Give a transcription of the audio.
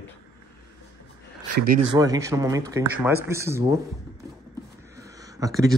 Fidelizou a gente no momento que a gente mais precisou. Acreditou.